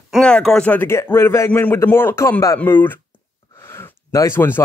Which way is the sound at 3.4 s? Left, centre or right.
Left.